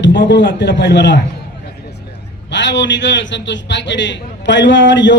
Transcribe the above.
धुमाकूळ घातलेला पैलवान आहे. बाळाभाऊ निगळ, संतोष पालखेडे. पैलवान.